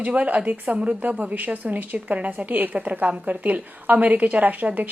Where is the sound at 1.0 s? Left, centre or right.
Right.